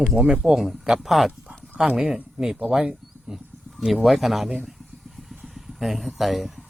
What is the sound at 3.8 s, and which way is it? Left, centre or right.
Speech, centre.